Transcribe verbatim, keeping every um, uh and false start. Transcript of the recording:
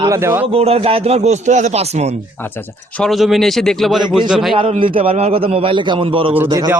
দেওয়া। গরুটার গায়ে তোমার গোস্ত আছে পাঁচ মণ। আচ্ছা আচ্ছা, সরজমিনে এসে দেখলে পরে বুঝবে ভাই। আরো নিতে পারবে। আমার কথা মোবাইলে কেমন বড় গরু দেখা।